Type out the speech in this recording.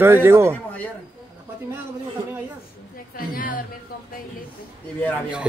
Entonces llegó. A las 4:30 nos venimos también ayer. Me extrañaba dormir con Felipe. Y viera bien.